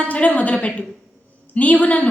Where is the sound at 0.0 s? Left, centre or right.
Left.